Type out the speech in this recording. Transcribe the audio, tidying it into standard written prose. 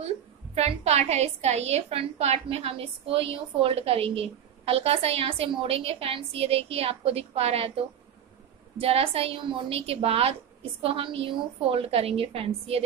Front part है इसका, ये फ्रंट पार्ट में हम इसको यूं फोल्ड करेंगे, हल्का सा यहाँ से मोड़ेंगे फ्रेंड्स। ये देखिए आपको दिख पा रहा है, तो जरा सा यूं मोड़ने के बाद इसको हम यूं फोल्ड करेंगे फ्रेंड्स। ये।